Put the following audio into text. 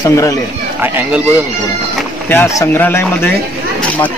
संग्रहालय आहे. अँगल बदल ना थोडा. त्या संग्रहालयामध्ये.